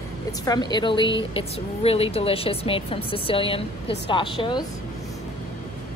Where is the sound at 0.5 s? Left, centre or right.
Centre.